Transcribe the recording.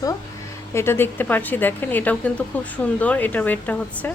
এটা দেখতে পাচ্ছি, দেখেন এটাও কিন্তু খুব সুন্দর। এটা ওয়েটটা হচ্ছে।